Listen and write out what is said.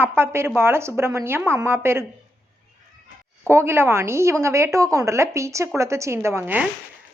அப்பா பேர் பாலசுப்ரமணியம், அம்மா பேர் கோகிலவாணி. இவங்க வேட்டுவ கவுண்டரில் பீச்ச குலத்தை சேர்ந்தவங்க.